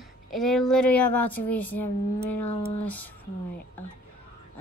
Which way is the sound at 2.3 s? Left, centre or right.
Left.